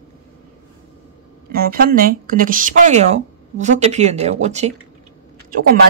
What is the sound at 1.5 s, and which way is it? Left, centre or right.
Speech, right.